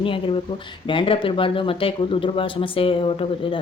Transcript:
ಆಗಿರಬೇಕು, ಡ್ಯಾಂಡ್ರಫ್ ಇರಬಾರ್ದು, ಮತ್ತು ಕೂದಲು ಉದುರುವ ಸಮಸ್ಯೆ ಹೊರ್ಟೋಗುತ್ತೆ.